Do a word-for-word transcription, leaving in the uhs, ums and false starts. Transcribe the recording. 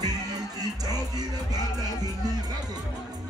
You keep talking about loving me.